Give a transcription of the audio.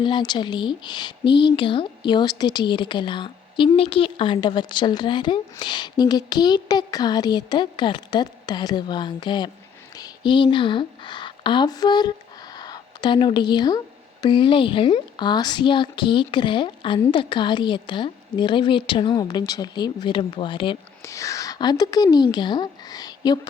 சொல்லி நீங்கள் யோசிச்சுட்டு இருக்கலாம். இன்றைக்கி ஆண்டவர் சொல்கிறாரு, நீங்கள் கேட்ட காரியத்தை கர்த்தர் தருவாங்க. ஏன்னா அவர் தன்னுடைய பிள்ளைகள் ஆசையாக கேட்குற அந்த காரியத்தை நிறைவேற்றணும் அப்படின்னு சொல்லி விரும்புவார். அதுக்கு நீங்கள்.